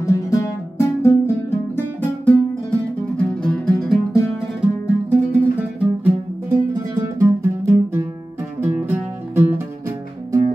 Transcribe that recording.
(no speech)